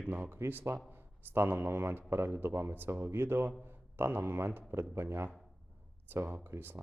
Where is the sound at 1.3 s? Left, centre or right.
Right.